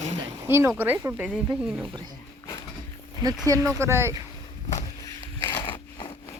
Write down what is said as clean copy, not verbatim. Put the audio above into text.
ઈ નો કરાય, તૂટે જાય ભાઈ, ઈ નો કરાય, નથી નો કરાય.